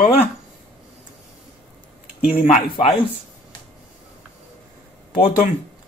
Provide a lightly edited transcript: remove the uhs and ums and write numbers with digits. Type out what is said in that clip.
Ili My Files, potom.